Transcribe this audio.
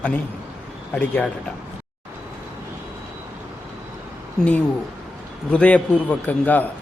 అని అడిగాడట. నీవు హృదయపూర్వకంగా